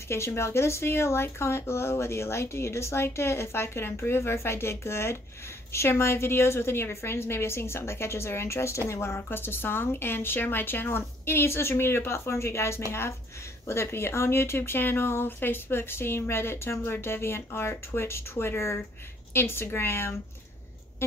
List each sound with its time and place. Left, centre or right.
0.1 s a woman's voice: left